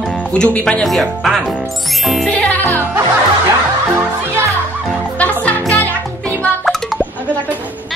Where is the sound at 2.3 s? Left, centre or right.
Centre.